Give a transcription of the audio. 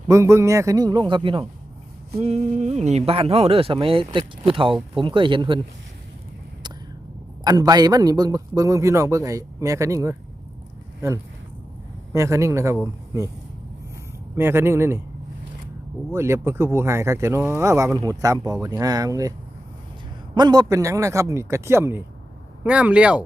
เบิ่งเบิ่งแม่คะนิ่งลงครับพี่น้อง นี่บ้านเฮาเด้อสมัยแต่ผู้เฒ่าผมเคยเห็นเพิ่น อันใบมันนี่เบิ่งเบิ่งเบิ่งพี่น้องเบิ่งไอ้แม่คะนิ่งเด้อ นั่น แม่คะนิ่งนะครับผมนี่ แม่คะนิ่งนี่นี่ โอ้ยเล็บมันคือผู้หายคักแต่เนาะว่ามันหูดสามปอบัดนี้ห่ามึงเอ้ย มันบ่เป็นหยังนะครับ นี่กระเทียมนี่ งามแล้ว